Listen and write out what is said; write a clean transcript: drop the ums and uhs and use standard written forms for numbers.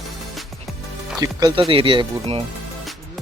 चिखलचाच area आहे पूर्ण.